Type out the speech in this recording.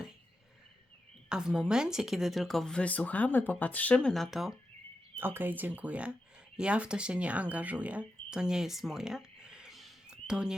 A w momencie, kiedy tylko wysłuchamy, popatrzymy na to, okej, dziękuję, ja w to się nie angażuję, to nie jest moje, to nie.